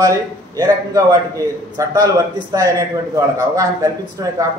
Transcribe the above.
ఏ రకంగా వాటికి చట్టాలు వర్తిస్తాయి అనేటువంటి వాళ్ళకి అవగాహన కల్పించడమే కాకుండా.